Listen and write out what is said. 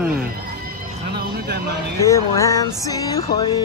खाना आउनै टाइम लाग्ने।